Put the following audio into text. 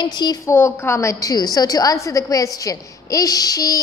24,2. So to answer the question, is she